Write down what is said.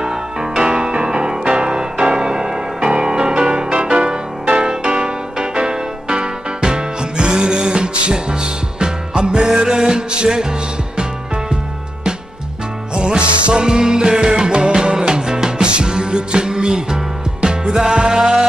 I met in church, I met in church on a Sunday morning. She looked at me with eyes.